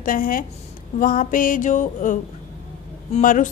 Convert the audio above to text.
हैं वहाँ पे जो मरु।